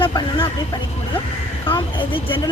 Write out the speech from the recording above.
பண்ணணும்னா அப்படியே பண்ணிக்க முடியும். இது ஜென்ரல்.